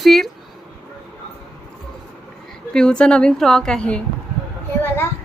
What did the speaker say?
फिर पिहूचा नवीन फ्रॉक आहे. हे वाला.